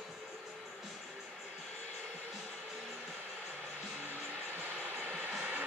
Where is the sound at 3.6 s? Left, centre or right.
Right.